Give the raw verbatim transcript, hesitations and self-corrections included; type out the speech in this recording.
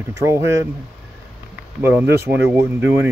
Control head, but on this one it wouldn't do anything.